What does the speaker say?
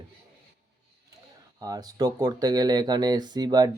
আর stroke করতে গেলে এখানে সি বা।